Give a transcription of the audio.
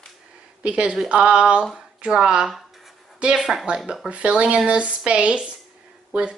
because we all draw differently, but we're filling in this space with